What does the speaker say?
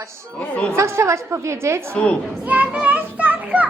Co chciałaś powiedzieć? Ja to jest tatko.